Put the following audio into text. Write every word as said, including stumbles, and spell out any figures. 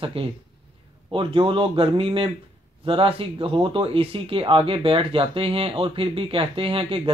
सके। और जो लोग गर्मी में ज़रा सी हो तो ए सी के आगे बैठ जाते हैं और फिर भी कहते हैं कि।